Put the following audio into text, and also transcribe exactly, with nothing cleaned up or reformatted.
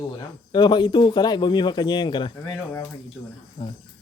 ตู้นะ เออผักอีตู้ก็ได้บ่มีผักกระแยงก็ได้ ไม่ไม่รู้ว่าผักอีตูนะ อ่า